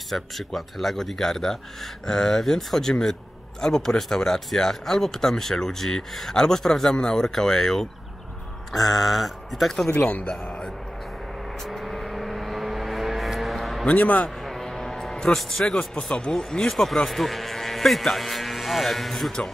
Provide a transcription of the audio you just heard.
Przykład Lago di Garda, więc chodzimy albo po restauracjach, albo pytamy się ludzi, albo sprawdzamy na Workawayu. I tak to wygląda. No nie ma prostszego sposobu niż po prostu pytać. Ale bziuczą.